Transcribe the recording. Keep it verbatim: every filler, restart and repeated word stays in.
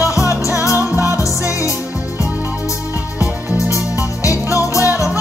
A hard town by the sea. Ain't nowhere to run.